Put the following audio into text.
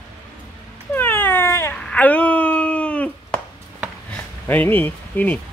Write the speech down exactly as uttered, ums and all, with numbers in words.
Nah ini, ini.